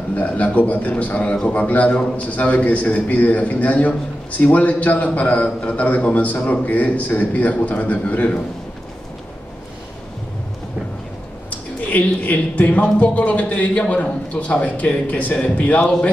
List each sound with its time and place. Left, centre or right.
0.1 s a man's voice: left
11.9 s a man's voice: left